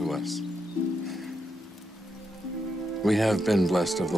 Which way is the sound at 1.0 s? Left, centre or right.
Centre.